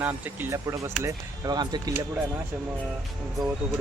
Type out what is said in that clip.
आमच्या किल्ल्यापुढं बसले. हे बघा, आमच्या किल्ल्यापुढं आहे ना असे मग गवत वगैरे.